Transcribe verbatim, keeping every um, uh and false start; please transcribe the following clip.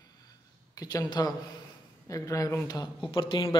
Kitchen था, एक drawing room था, ऊपर तीन।